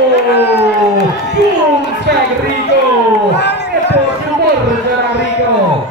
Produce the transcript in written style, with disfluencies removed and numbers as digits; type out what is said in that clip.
Boom, Rico. Kedok sumur seorang Rico.